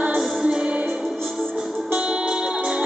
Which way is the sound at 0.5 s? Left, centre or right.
Right.